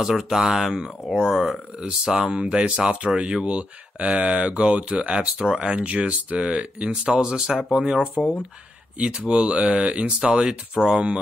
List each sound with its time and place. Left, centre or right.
0.0 s speech: centre
1.8 s speech: centre
5.7 s speech: right; by 11.0 s centre